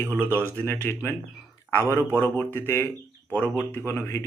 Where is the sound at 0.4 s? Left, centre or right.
Left.